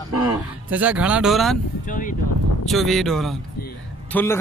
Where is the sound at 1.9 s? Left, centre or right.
Centre.